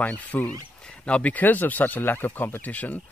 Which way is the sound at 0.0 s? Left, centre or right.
Left.